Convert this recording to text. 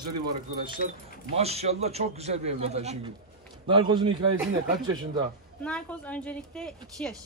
Var arkadaşlar. Maşallah çok güzel bir evlat Ayşegül. Narkozun hikayesi ne? Kaç yaşında? Narkoz öncelikle 2 yaşında.